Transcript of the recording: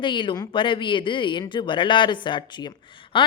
இலங்கையிலும் பரவியது என்று வரலாறு சாட்சியம்.